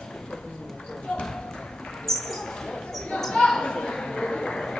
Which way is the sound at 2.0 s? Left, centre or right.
Centre.